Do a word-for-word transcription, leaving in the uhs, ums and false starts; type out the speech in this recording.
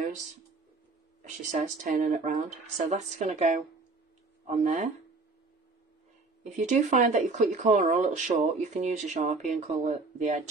She says, turning it round. So that's going to go on there. If you do find that you've cut your corner a little short, you can use a Sharpie and colour the edge.